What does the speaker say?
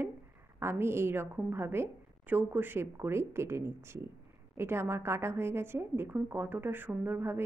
আমি এই রকমভাবে চৌকো শেপ করেই কেটে নিচ্ছি। এটা আমার কাটা হয়ে গেছে। দেখুন কতটা সুন্দরভাবে।